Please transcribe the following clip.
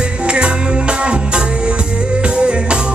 Mountain.